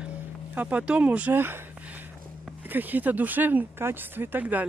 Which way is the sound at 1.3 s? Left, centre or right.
Right.